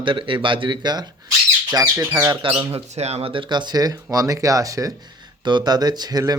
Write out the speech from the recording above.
আমাদের এই বাজরিকার চারটে থাকার কারণ হচ্ছে আমাদের কাছে অনেকে আসে, তো তাদের ছেলে।